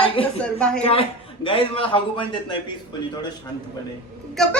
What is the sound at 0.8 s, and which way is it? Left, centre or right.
A man's voice, centre.